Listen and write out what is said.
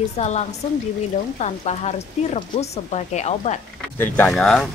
Bisa langsung diminum tanpa harus direbus sebagai obat. Ceritanya.